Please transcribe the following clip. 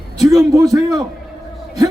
지금 보세요.